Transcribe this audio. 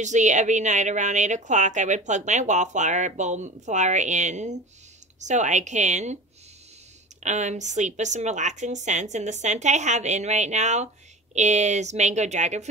Usually every night around 8 o'clock, I would plug my wallflower bulb flower in so I can sleep with some relaxing scents. And the scent I have in right now is Mango Dragonfruit.